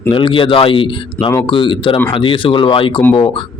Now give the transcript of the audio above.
നൽകിയതായി നമുക്ക് ഇത്തരം ഹദീസുകൾ വായിക്കുമ്പോൾ.